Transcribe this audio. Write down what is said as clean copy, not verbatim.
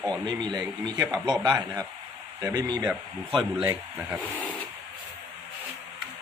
อ่อนไม่มีแรงมีแค่ปรับรอบได้นะครับ แต่ไม่มีแบบหมุนค่อยหมุนแรงนะครับ